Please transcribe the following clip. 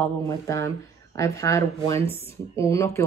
Problem with them. I've had once, uno que.